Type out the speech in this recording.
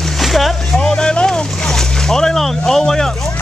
You got it all day long. All day long, all the way up.